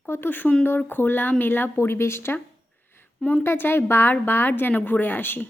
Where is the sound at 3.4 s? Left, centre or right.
Left.